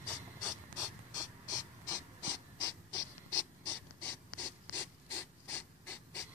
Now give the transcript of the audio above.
(no speech)